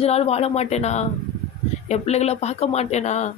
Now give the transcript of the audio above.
நாள் வாழ மாட்டேனா? என் பிள்ளைகளை பார்க்க மாட்டேனா?